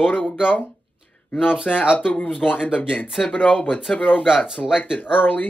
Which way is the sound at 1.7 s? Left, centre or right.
Left.